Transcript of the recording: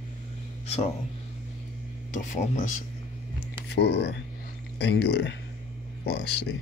So the formula for angular velocity.